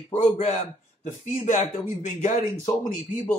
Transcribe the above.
Program. The feedback that we've been getting, so many people.